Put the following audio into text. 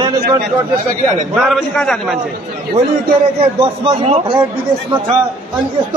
Management गरिदिए सकिहाल्यो। 12 बजी कहाँ जाने मान्छे? भोलि के अरे के 10 बजीको फ्लाइट विदेशमा छ। अनि यस्तो।